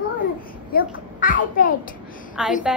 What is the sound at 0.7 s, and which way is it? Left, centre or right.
A child's voice, left.